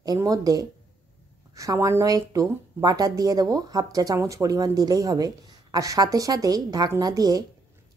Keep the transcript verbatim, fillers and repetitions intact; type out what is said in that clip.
এর মধ্যে সামান্য একটু বাটার দিয়ে দেবো, হাফ চা চামচ পরিমাণ দিলেই হবে। আর সাথে সাথেই ঢাকনা দিয়ে।